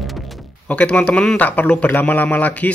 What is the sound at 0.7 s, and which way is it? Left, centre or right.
Speech, centre.